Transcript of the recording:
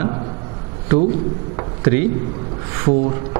2, 3, 4.